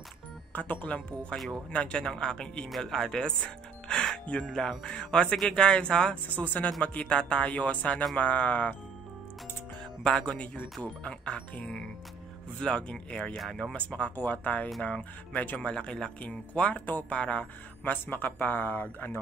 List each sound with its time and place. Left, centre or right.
0.5 s speech: left; by 3.3 s centre
3.9 s music: centre
4.5 s speech: centre
4.8 s speech: centre
6.3 s speech: left
10.0 s speech: centre
14.1 s speech: left
15.7 s speech: centre
16.2 s speech: left
17.8 s speech: left